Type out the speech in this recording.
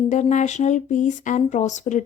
International peace and prosperity.